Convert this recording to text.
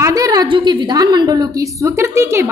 आधे राज्यों के विधानमंडलों की स्वीकृति के।